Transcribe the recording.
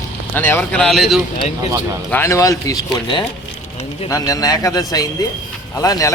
నన్ను ఎవరికి రాలేదు? రాని వాళ్ళు తీసుకోండి. నన్ను నిన్న ఏకాదశి అయింది, అలా నెల.